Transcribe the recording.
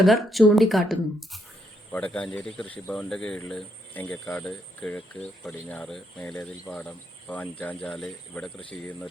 ചൂണ്ടിക്കാട്ടുന്നു. വടക്കാഞ്ചേരി കൃഷിഭവന്റെ കീഴിൽ എങ്കക്കാട്, കിഴക്ക്, പടിഞ്ഞാറ്, മേലേതിൽ പാടം, ഇപ്പോൾ അഞ്ചാഞ്ചാല് ഇവിടെ കൃഷി ചെയ്യുന്ന.